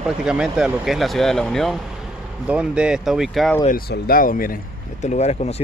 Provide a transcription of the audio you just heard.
Prácticamente a lo que es la ciudad de La Unión, donde está ubicado el soldado. Miren, este lugar es conocido.